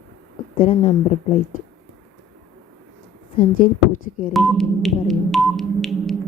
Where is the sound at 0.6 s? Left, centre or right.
Centre.